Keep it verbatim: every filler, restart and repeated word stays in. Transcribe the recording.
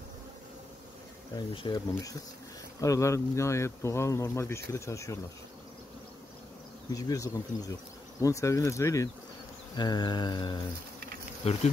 Herhangi bir şey yapmamışız. Arılar gayet doğal, normal bir şekilde çalışıyorlar. Hiçbir sıkıntımız yok. Bunun sebebini de söyleyeyim. Ee, örtü.